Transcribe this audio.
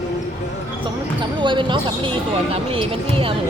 สำรวยเป็นน้องสำลีส่วนสำลีเป็นพี่อาหม